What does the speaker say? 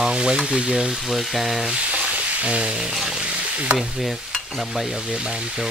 ងវិញគឺយើងធ្វើការវាសវាដើម្បីឲ្យវាបានចូល។